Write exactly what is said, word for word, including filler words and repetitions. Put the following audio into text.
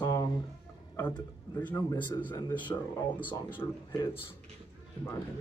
Song, uh, there's no misses in this show. All of the songs are hits, in my opinion.